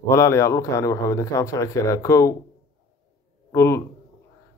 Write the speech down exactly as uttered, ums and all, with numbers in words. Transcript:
Walaalayaal, dhulkaani wuxuu idinka anfici karaa kow dhul.